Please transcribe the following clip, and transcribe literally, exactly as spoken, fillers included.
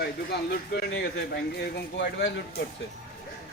দোকান লুট করে নিয়ে গেছে, ব্যাংকে এরকম কোয়াইট ভাই লুট করছে।